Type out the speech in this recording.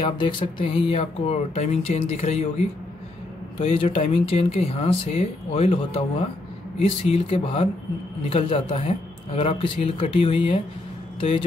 आप देख सकते हैं ये आपको टाइमिंग चेन दिख रही होगी। तो ये जो टाइमिंग चेन के यहाँ से ऑयल होता हुआ इस सील के बाहर निकल जाता है। अगर आपकी सील कटी हुई है तो ये जो